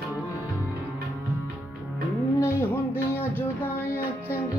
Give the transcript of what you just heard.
نہیں ہوندیاں جدائیاں۔